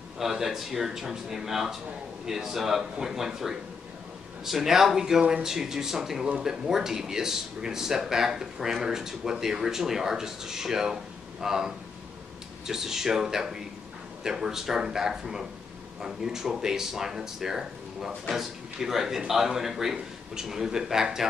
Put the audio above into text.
That's here in terms of the amount is 0.13. So now we go into do something a little bit more devious. We're going to set back the parameters to what they originally are, just to show that we're starting back from a neutral baseline that's there. And well, as a computer, I hit auto integrate, which will move it back down.